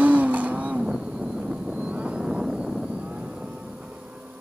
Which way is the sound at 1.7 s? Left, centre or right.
Right.